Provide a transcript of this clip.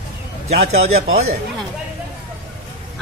যা চাওয়া যায় পাওয়া যায়। হ্যাঁ।